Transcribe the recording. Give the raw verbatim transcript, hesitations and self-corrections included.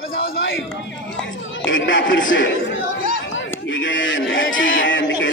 एक बार फिर से ये गेंद, अच्छी गेंद।